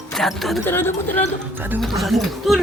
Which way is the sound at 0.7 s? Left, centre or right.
Left.